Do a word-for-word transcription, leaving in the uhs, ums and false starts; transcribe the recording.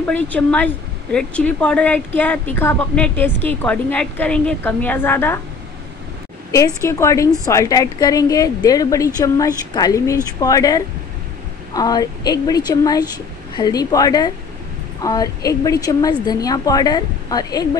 बड़ी चम्मच red chilli powder add किया है। तीखा आप अपने टेस्ट के अकॉर्डिंग ऐड करेंगे, कम या ज़्यादा। टेस्ट के according salt add करेंगे। डेढ़ बड़ी चम्मच काली मिर्च पाउडर और एक बड़ी चम्मच हल्दी पाउडर और एक बड़ी चम्मच धनिया पाउडर और एक।